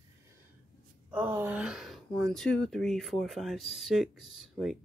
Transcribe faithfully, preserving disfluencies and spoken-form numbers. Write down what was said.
Uh, one, two, three, four, five, six. Wait.